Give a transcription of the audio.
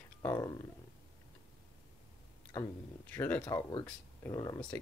I'm sure that's how it works, if I'm not mistaken.